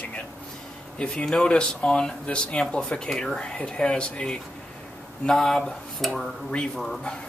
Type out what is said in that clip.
If you notice on this Amplificator, it has a knob for reverb.